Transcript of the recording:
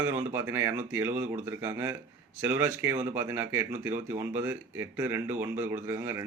வந்து பார்த்தீங்கன்னா 270 கொடுத்துருக்காங்க. செல்வராஜ் கே வந்து பார்த்தீங்கன்னாக்கா 829, 829 கொடுத்துருக்காங்க.